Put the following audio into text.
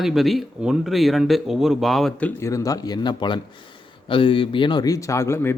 அதிபதி 1, 2 ஒவ்வொரு பாவத்தில் இருந்தால் என்ன பலன்? அது ஏனோ ரீச் ஆகலை. மேபி.